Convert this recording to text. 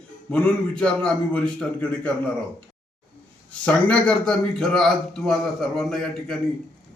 म्हणून विचारणा आम्ही वरिष्ठांकडे करणार आहोत. सांगण्याकरता मी खरं आज तुम्हाला सर्वांना या ठिकाणी.